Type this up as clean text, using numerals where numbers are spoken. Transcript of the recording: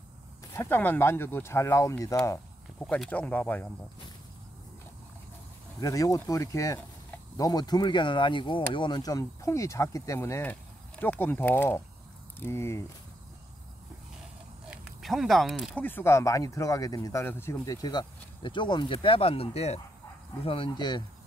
살짝만 만져도 잘 나옵니다. 고까지 쭉 놔봐요 한번. 그래서 이것도 이렇게 너무 드물게는 아니고 요거는 좀 통이 작기 때문에 조금 더 이 평당 포기수가 많이 들어가게 됩니다. 그래서 지금 이제 제가 조금 이제 빼봤는데 우선은 이제.